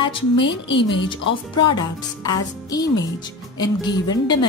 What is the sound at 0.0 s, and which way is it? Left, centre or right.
Speech, centre.